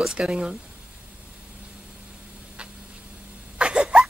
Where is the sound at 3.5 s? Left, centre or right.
Centre.